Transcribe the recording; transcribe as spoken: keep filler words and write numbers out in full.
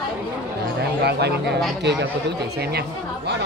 À, để em quay quay bên kia cho cô chú chị xem nha.